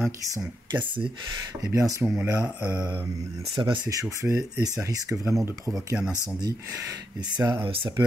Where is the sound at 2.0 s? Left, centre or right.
Centre.